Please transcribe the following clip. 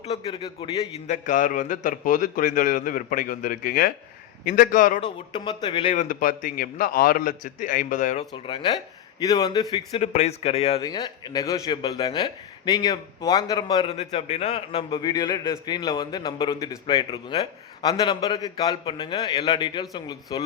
Outlook இருக்கக்கூடிய இந்த car வந்து தற்போது குறைந்த விலையில் வந்து விற்பனைக்கு வந்திருக்குங்க. இந்த காரோட ஒட்டுமொத்த விலை வந்து பார்த்தீங்க அப்படின்னா 6,50,000 சொல்கிறாங்க. இது வந்து ஃபிக்ஸ்டு ப்ரைஸ் கிடையாதுங்க, நெகோஷியபிள் தாங்க. நீங்கள் வாங்குற மாதிரி இருந்துச்சு அப்படின்னா நம்ம வீடியோவில் ஸ்க்ரீனில் வந்து நம்பர் வந்து டிஸ்பிளே ஆகிட்டு இருக்குங்க. அந்த நம்பருக்கு கால் பண்ணுங்கள். எல்லா டீட்டெயில்ஸ் உங்களுக்கு சொல்ல.